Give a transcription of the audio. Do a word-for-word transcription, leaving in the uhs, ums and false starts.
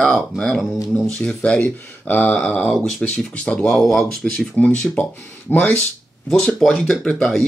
Né? Ela não, não se refere a, a algo específico estadual ou algo específico municipal. Mas você pode interpretar